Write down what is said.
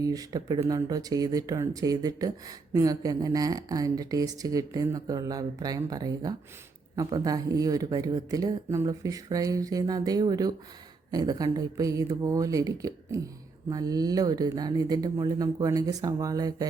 ഇഷ്ടപ്പെടുന്നുണ്ടോ, ചെയ്തിട്ട് നിങ്ങൾക്ക് എങ്ങനെ അതിന്റെ ടേസ്റ്റ് കിട്ടിയെന്നൊക്കെയുള്ള അഭിപ്രായം പറയുക. അപ്പോൾ ദാ ഈ ഒരു പരുവത്തിൽ നമ്മൾ ഫിഷ് ഫ്രൈ ചെയ്യുന്ന അതേ ഒരു ഇത് കണ്ടോ, ഇപ്പോൾ ഇതുപോലെ ഇരിക്കും. നല്ല ഒരു ഇതാണ്. ഇതിന്റെ മുകളിൽ നമുക്ക് വേണമെങ്കിൽ സവാളയൊക്കെ.